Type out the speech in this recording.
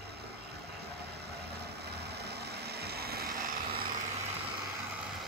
(no speech)